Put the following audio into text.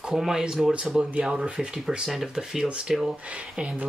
Coma is noticeable in the outer 50% of the field still, and the